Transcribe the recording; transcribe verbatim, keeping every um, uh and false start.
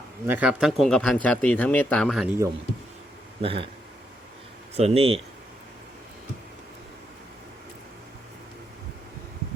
นะครับ ทั้งคงกระพันชาตรีทั้งเมตตามหานิยม นะฮะ ส่วนนี้